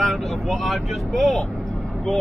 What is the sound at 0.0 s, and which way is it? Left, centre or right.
Speech, centre.